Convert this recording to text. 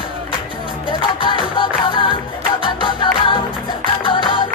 De boca en boca van, de boca en boca van, saltando los.